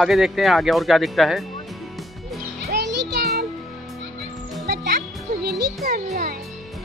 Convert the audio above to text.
आगे देखते हैं आगे और क्या दिखता है। पेलिकन बता खुजली कर रहा है।